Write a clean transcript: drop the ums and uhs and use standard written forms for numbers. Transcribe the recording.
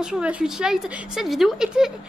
Attention la Switch Lite, cette vidéo était